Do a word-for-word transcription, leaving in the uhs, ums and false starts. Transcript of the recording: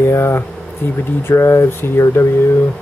Uh, D V D drive, C D R W.